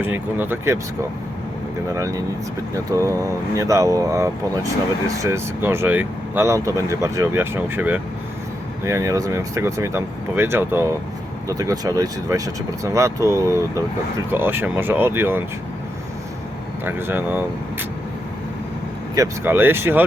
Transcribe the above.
Przewoźników, no to kiepsko. Generalnie nic zbytnio to nie dało, a ponoć nawet jeszcze jest gorzej. No ale on to będzie bardziej objaśniał u siebie. No ja nie rozumiem, z tego, co mi tam powiedział, to do tego trzeba doliczyć 23% VAT-u, tylko 8 może odjąć. Także no kiepsko, ale jeśli chodzi